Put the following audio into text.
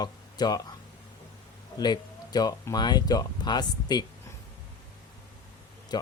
เจาะ เหล็กเจาะไม้เจาะพลาสติก เจาะ